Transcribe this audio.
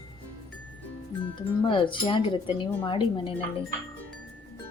ತುಂಬ ರುಚಿಯಾಗಿರುತ್ತೆ, ನೀವು ಮಾಡಿ ಮನೆಯಲ್ಲಿ.